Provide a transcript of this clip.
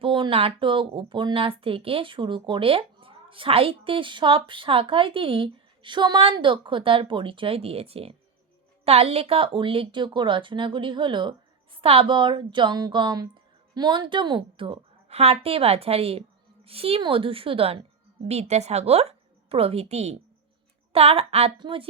নাটক, উপন্যাস থেকে শুরু করে সাহিত্যের সব শাখায় তিনি সমান দক্ষতার পরিচয় দিয়েছেন। তার লেখা উল্লেখযোগ্য রচনাগুলি হল স্থাবর জঙ্গম, মন্ত্রমুগ্ধ, হাটে বাজারে, শ্রী মধুসূদন, বিদ্যাসাগর প্রভৃতি। তার আত্মজীবনী।